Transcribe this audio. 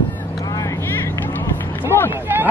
Come on.